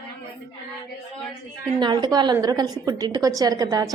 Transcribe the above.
ఇన్నాళ్ళకి వాళ్ళందరూ కలిసి పుట్టింటికి వచ్చారు కదా.